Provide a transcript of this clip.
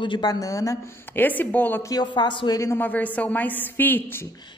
De banana. Esse bolo aqui eu faço ele numa versão mais fit.